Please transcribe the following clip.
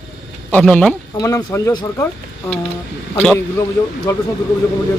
আপনার নাম? আমার নাম সঞ্জয় সরকার। আমি দুর্গাপুজো, জল্পেশ দুর্গাপুজো কমিটির।